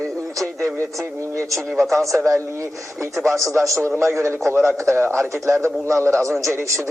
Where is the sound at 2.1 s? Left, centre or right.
Right.